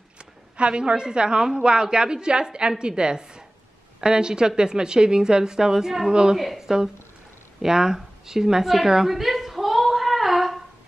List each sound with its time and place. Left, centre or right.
0.2 s a woman's voice: right; by 6.6 s centre
6.6 s speech: right
9.1 s a sound: centre